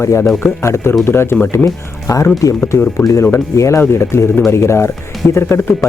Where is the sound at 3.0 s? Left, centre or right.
Left.